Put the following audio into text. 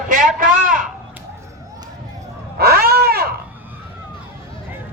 కేక! ఆ!